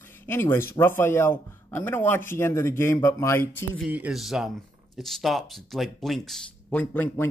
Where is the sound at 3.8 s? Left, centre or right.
Centre.